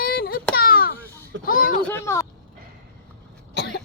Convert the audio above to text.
없다. 이거 설마.